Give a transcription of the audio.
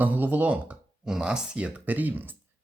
Головоломка. У нас є така рівність.